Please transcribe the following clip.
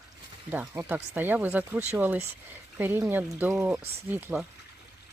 Да, отак стояв і закручувались коріння до світла.